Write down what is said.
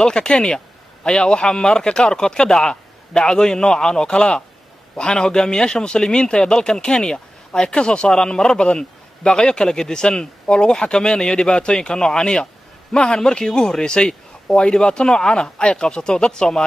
Dalka Kenya ayaa waxaa mararka qaarkood ka dhaca dhacdooyin noocan oo kalea, waxaana hogaamiyaasha muslimiinta ee dalkan Kenya ay ka soo saaraan marar badan baaqyo kala gedisan oo lagu xakameynayo dhibaatooyinka noocaniya. Ma ahan markii ugu horraysay oo ay dhibaato noocaana ay qabsato dad Soomaali.